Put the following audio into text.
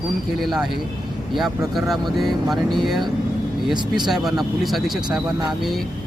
खून केलेला आहे. या प्रकरणामध्ये माननीय SP साहेबांना, पोलीस अधीक्षक साहेबांना आम्ही